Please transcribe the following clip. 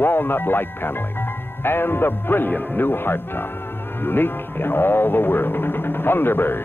Walnut-like paneling and the brilliant new hardtop, unique in all the world. Thunderbird.